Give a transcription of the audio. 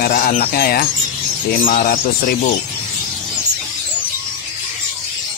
Merah anaknya ya, 500.000.